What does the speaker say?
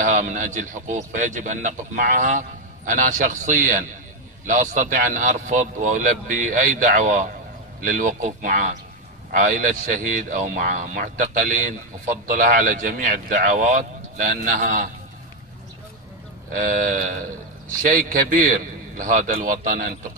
من أجل حقوق، فيجب أن نقف معها. أنا شخصيا لا أستطيع أن أرفض وألبي أي دعوة للوقوف مع عائلة شهيد أو مع معتقلين، أفضلها على جميع الدعوات لأنها شيء كبير لهذا الوطن أن.